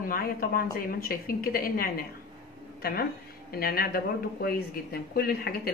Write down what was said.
معايا طبعا زي ما أنتم شايفين كده النعناع، تمام. النعناع ده برضو كويس جدا. كل الحاجات.